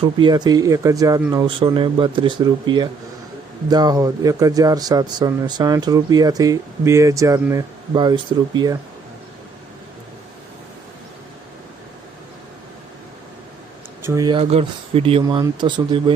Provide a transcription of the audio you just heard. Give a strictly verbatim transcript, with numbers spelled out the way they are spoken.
રૂપિયાથી એક હજાર નવસો ને બત્રીસ રૂપિયા. દાહોદ એક હજાર સાતસો ને સાઠ રૂપિયાથી બે હજાર ને બાવીસ રૂપિયા. જોઈએ આગળ, વિડીયોમાં અંત સુધી.